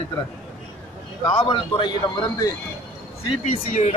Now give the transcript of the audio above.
இருக்கிறது. காவல்துறையிடமிருந்து சிபிசிஐ.